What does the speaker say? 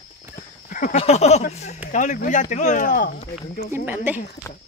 Cov li kuv ya ceev.